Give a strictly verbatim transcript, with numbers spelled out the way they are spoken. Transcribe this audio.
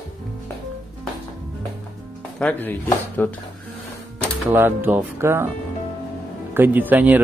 Также есть тут кладовка. Кондиционер.